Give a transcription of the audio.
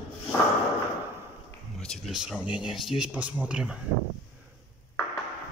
Давайте для сравнения здесь посмотрим.